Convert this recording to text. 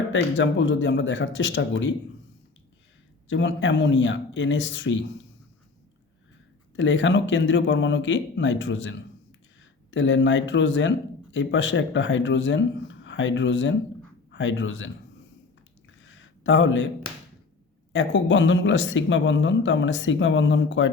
একটা এক্সাম্পল যদি আমরা দেখার চেষ্টা করি, যেমন অ্যামোনিয়া NH3, তাহলে এখানেও কেন্দ্রীয় পরমাণু কি? নাইট্রোজেন। তাহলে নাইট্রোজেন, এই পাশে একটা hydrogen, hydrogen, hydrogen. তাহলে একক বন্ধনগুলো সিগমা বন্ধন, তার মানে সিগমা বন্ধন কয়টা?